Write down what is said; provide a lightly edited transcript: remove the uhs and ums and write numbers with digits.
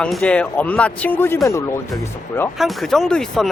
광주에 엄마 친구 집에 놀러 온 적이 있었고요. 한 그 정도 있었는데.